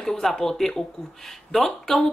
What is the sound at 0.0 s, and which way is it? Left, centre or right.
Speech, centre.